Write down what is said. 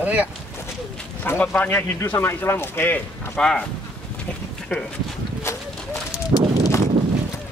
Sangkut pautnya Hindu sama Islam, oke. Apa?